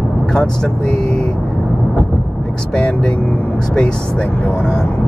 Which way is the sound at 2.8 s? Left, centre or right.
Centre.